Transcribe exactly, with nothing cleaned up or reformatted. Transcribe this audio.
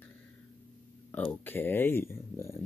Okay, then.